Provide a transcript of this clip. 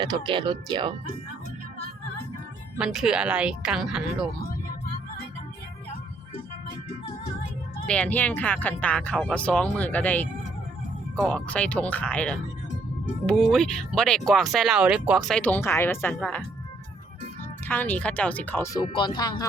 แต่เถ้าแก่รถเกี่ยว มันคืออะไร กังหันลม แดดแฮงคัก คันตากข้าวก็ 2 มื้อก็ได้กรอกใส่ถุงขายแล้ว บุ้ย บ่ได้กรอกใส่เล้าเด้ กรอกใส่ถุงขายว่าซั่นว่า ทางนี้เขาเจ้าสิข้าวสุกก่อนทางเฮา